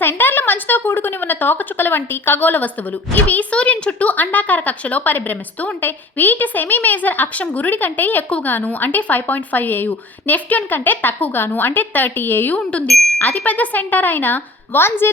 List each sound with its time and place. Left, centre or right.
0.0 s a woman's voice: left
12.5 s a woman's voice: centre
12.9 s speech: centre
13.1 s a woman's voice: left